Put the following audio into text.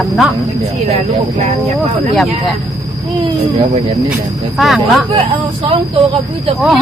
เนาะ ที่ละลูกหลานอยาก โอ้ เว้า เหลี่ยมแท้ เดี๋ยวไปเห็นนี่แหละ ฟางเนาะ เอาสองตัวกับพี่จะ โอ้